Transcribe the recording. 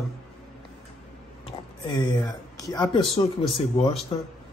Que a pessoa que você gosta